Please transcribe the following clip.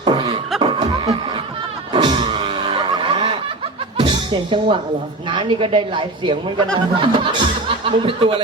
เสียงจังหวะเหรอ น้านี่ก็ได้หลายเสียงเหมือนกันนะ มึงเป็นตัวอะไร